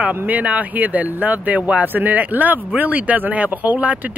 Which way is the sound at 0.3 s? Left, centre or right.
Right.